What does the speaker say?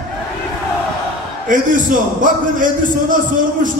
Edison. Bakın Edison'a sormuşlar.